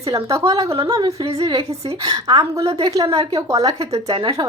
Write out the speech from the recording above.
ছিলাম। তো কলাগুলো না আমি ফ্রিজে রেখেছি। আমগুলো দেখলে না আর কেউ কলা খেতে চায় না।